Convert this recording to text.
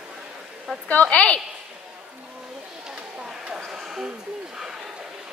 Let's go 8.